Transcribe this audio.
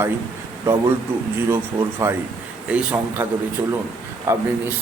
522045 এই সংখ্যা ধরে চলুন, আপনি।